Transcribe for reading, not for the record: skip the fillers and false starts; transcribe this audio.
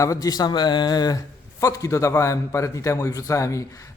Nawet gdzieś tam fotki dodawałem parę dni temu i wrzucałem i